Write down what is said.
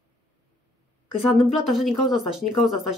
Că s-a întâmplat așa din cauza asta și din cauza asta.